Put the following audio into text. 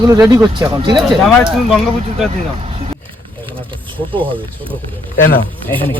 এগুলো রেডি করছি এখন, ঠিক আছে? আমার তুমি গঙ্গা পুজোটা দিয়ে দাও। ছোট হবে, ছোট। না।